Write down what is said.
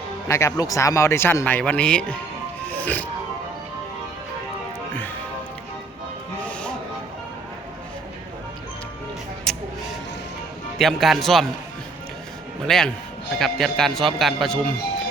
นะครับลูกสาวมาออดิชั่นใหม่วันนี้ เตรียมการซ้อม มาแรงนะครับเตรียมการซ้อมการประชุม